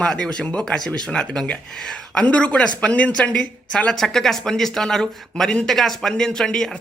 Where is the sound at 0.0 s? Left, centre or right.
Centre.